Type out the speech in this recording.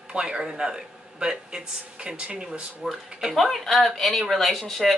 point or another. But it's continuous work. The point of any relationship